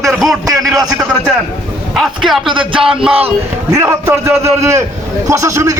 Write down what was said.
Vote দিয়ে নির্বাচিত করেছেন। আজকে আপনাদের জান মাল নিরাপত্তার জন্য প্রশাসনিক।